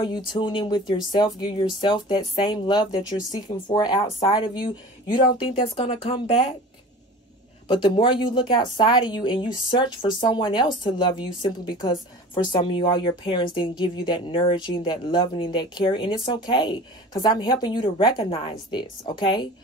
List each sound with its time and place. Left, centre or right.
0.3 s speech: centre
7.6 s speech: left